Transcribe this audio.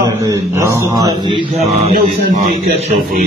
غصتها في يدها من وثاني كاشفة.